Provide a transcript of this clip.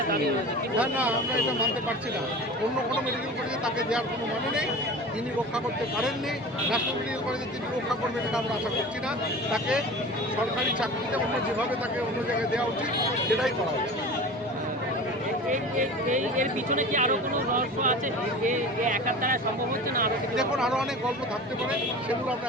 হ্যাঁ, না, আমরা এটা মানতে পারছি না। অন্য কোনো মেডিকেল কলেজে তাকে দেওয়ার কোনো মানে নেই। তিনি রক্ষা করতে পারেননি, ন্যাশনাল মেডিকেল কলেজে তিনি রক্ষা করবেন এটা আমরা আশা করছি না। তাকে সরকারি চাকরিতে অন্য যেভাবে তাকে অন্য জায়গায় দেওয়া উচিত সেটাই করা উচিত। এর পিছনে কি আরো কোনো রহস্য আছে? এ একার দ্বারা সম্ভব হচ্ছে না আরো কিছু? দেখুন, আরও অনেক গল্প থাকতে পারে, সেগুলো আমরা।